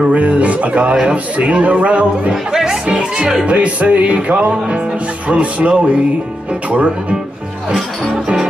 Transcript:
Is a guy I've seen around. They say he comes from snowy Twerton.